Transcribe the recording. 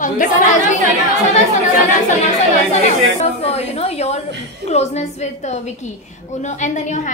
Of your closeness with Vicky, and then your.